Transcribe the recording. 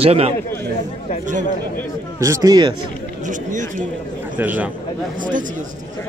جامعة. جوج تنيات. جوج تنيات. ترجع.